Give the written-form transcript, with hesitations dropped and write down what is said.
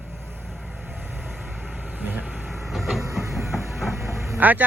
นี่ฮะ อาจารย์